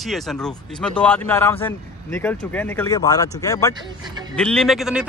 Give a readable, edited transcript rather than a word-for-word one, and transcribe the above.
है सनरूफ, इसमें दो आदमी आराम से निकल चुके हैं, निकल के बाहर आ चुके हैं। बट दिल्ली में कितनी